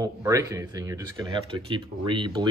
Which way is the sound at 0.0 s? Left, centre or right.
Centre.